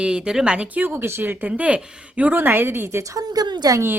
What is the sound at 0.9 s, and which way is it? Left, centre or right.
Speech, right.